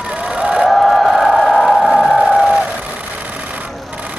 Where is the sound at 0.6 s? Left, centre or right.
Centre.